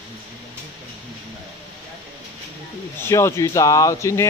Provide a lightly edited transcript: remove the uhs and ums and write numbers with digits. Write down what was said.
秀局长，今天。